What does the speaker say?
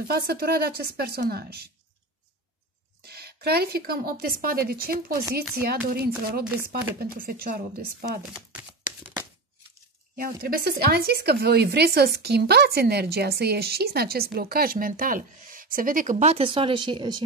V-ați săturat de acest personaj. Clarificăm 8 de spade. De ce în poziția dorințelor? 8 de spade pentru fecioară, 8 de spade. Ia, trebuie să... Am zis că voi vreți să schimbați energia, să ieșiți în acest blocaj mental. Se vede că bate soare și